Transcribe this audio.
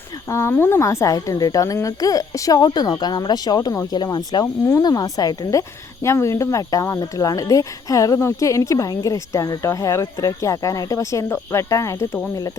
3 മാസമായിട്ടുണ്ട് കേട്ടോ. നിങ്ങൾക്ക് ഷോർട്ട് നോക്കാം, നമ്മുടെ ഷോർട്ട് നോക്കിയാലും മനസ്സിലാവും. 3 മാസമായിട്ടുണ്ട്. ഞാൻ വീണ്ടും വെട്ടാൻ വന്നിട്ടുള്ളതാണ്. ഇത് ഹെയർ നോക്കിയാൽ എനിക്ക് ഭയങ്കര ഇഷ്ടമാണ് കേട്ടോ ഹെയർ ഇത്രയൊക്കെ ആക്കാനായിട്ട്. പക്ഷേ എന്തോ വെട്ടാനായിട്ട് തോന്നില്ല.